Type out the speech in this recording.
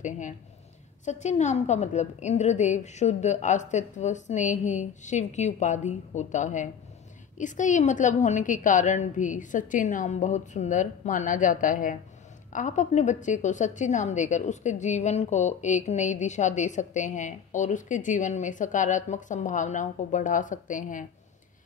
हैं। सचिन नाम का मतलब इंद्रदेव, शुद्ध अस्तित्व, स्नेही, शिव की उपाधि होता है। इसका ये मतलब होने के कारण भी सचिन नाम बहुत सुंदर माना जाता है। आप अपने बच्चे को सचिन नाम देकर उसके जीवन को एक नई दिशा दे सकते हैं और उसके जीवन में सकारात्मक संभावनाओं को बढ़ा सकते हैं।